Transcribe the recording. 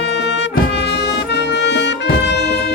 (no speech)